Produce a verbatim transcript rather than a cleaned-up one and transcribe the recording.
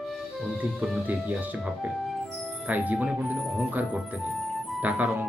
অন্তিম পরিণতি এগিয়ে আসছে ভাববে। তাই জীবনে কোনোদিন অহংকার করতে নেই, টাকার অহংকার।